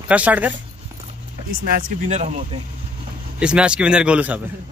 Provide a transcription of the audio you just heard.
कर स्टार्ट कर। इस मैच के विनर हम होते हैं। इस मैच के विनर गोलू साहब है।